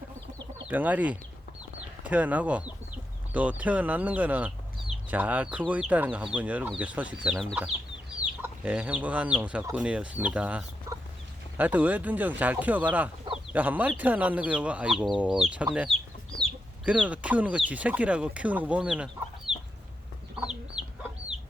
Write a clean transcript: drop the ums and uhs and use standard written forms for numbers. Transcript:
병아리 태어나고 또 태어났는 거는 잘 크고 있다는 거 한번 여러분께 소식 전합니다. 예, 행복한 농사꾼이었습니다. 하여튼 외둔정 잘 키워봐라. 야, 한 마리 태어났는 거요. 아이고 참네. 그래도 키우는 거 지 새끼라고 키우는 거 보면은.